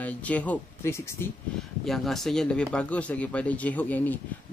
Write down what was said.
J-Hook 360 yang rasanya lebih bagus daripada J-Hook yang ni.